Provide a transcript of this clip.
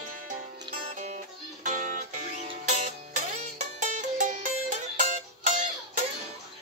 (no speech)